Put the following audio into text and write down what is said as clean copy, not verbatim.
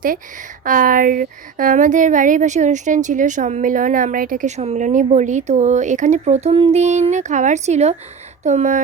আর আমাদের বাড়ির পাশে অনুষ্ঠান ছিল সম্মেলন, আমরা এটাকে সম্মেলনই বলি। তো এখানে প্রথম দিন খাবার ছিল তোমার।